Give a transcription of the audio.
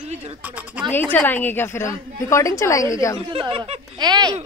यही चलाएंगे क्या फिर हम? रिकॉर्डिंग चलाएंगे क्या हम? ए।